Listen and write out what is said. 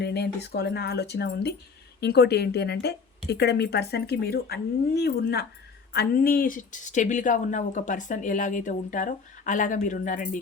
నిర్ణయం తీసుకోవాలన్న ఆలోచన ఉంది. ఇంకోటి ఏంటి అని అంటే ఇక్కడ మీ పర్సన్కి మీరు అన్నీ ఉన్న, అన్నీ స్టేబుల్గా ఉన్న ఒక పర్సన్ ఎలాగైతే ఉంటారో అలాగా మీరు ఉన్నారండి.